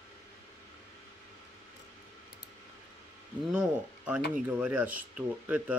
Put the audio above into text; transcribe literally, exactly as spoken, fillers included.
Но они говорят, что это